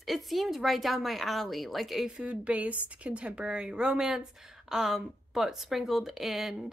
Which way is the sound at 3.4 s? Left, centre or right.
Right.